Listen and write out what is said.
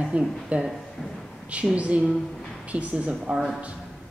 I think that choosing pieces of art